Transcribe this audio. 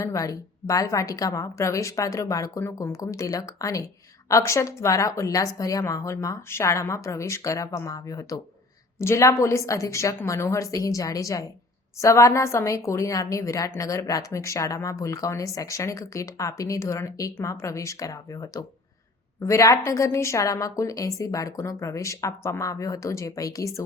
આંગણવાડી બાલવાટિકામાં પ્રવેશપાત્ર બાળકોનું કુમકુમ તિલક અને અક્ષત દ્વારા ઉલ્લાસભર્યા માહોલમાં શાળામાં પ્રવેશ કરાવવામાં આવ્યો હતો. જિલ્લા પોલીસ અધિક્ષક મનોહરસિંહ જાડેજાએ સવારના સમયે કોડીનારની વિરાટનગર પ્રાથમિક શાળામાં ભૂલકાઓને શૈક્ષણિક કીટ આપીને ધોરણ 1માં પ્રવેશ કરાવ્યો હતો. વિરાટનગરની શાળામાં કુલ 80 બાળકોનો પ્રવેશ આપવામાં આવ્યો હતો, જે પૈકી